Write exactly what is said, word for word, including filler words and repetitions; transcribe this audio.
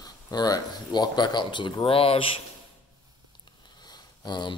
All right, walk back out into the garage. Um,